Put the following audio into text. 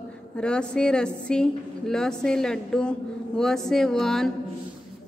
र से रस्सी, ल से लड्डू, व से वन।